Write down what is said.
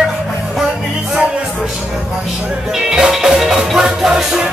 I need someone special on my shoulder. When